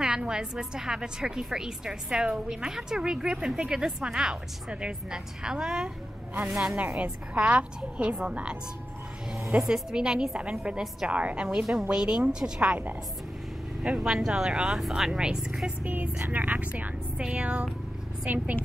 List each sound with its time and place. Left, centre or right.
0.0 s a woman's voice: centre
7.0 s a woman's voice: right
9.7 s a woman's voice: centre
13.8 s a woman's voice: centre
15.8 s a woman's voice: right